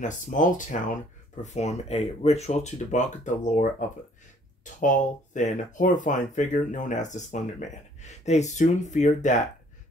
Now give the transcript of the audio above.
In a small town perform a ritual to debunk the lore of a tall, thin, horrifying figure known as the Slender Man. They soon feared that